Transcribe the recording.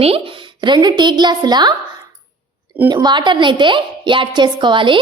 2 tea గ్లాసుల వాటర్ని అయితే యాడ్ చేసుకోవాలి.